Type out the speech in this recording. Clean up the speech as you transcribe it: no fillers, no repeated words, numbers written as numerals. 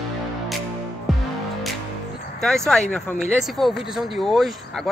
Então é isso aí, minha família. Esse foi o vídeozão de hoje. Agora